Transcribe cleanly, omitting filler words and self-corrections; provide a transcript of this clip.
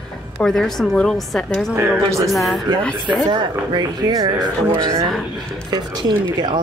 Or there's some little set. There's a little ones in the set right here for 15. You get all.